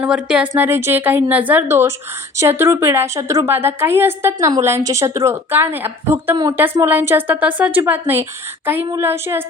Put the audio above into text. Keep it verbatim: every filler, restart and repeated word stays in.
वरती असणारे जे काही नजरदोष, शत्रुपीडा, शत्रुबाधा काही असतात ना मुलांचे शत्रू, का नाही फक्त मोठ्याच मुलांचे असतात असं अजिबात नाही. काही मुलं अशी असतात.